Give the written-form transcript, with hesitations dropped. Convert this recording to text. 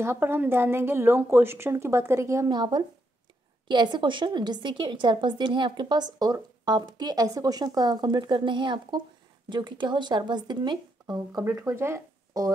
यहाँ पर हम ध्यान देंगे लॉन्ग क्वेश्चन की बात करेंगे हम यहाँ पर कि ऐसे क्वेश्चन जिससे कि 4-5 दिन है आपके पास और आपके ऐसे क्वेश्चन कंप्लीट करने हैं आपको जो कि क्या हो 4-5 दिन में कंप्लीट हो जाए। और।